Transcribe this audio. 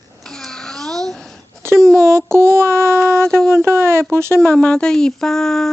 是蘑菇啊，对不对？不是妈妈的尾巴。